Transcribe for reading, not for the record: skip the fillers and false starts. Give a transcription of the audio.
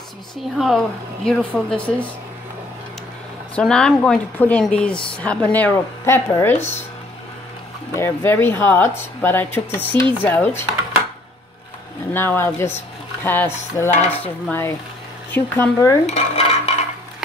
You see how beautiful this is? So now I'm going to put in these habanero peppers. They're very hot, but I took the seeds out. And now I'll just pass the last of my cucumber.